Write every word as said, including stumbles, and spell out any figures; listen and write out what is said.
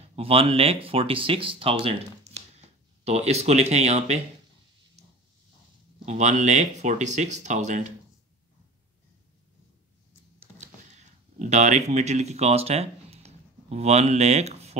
One lakh forty six thousand. तो इसको लिखें यहाँ पे one lakh forty six thousand. Direct material की कॉस्ट है वन लाख।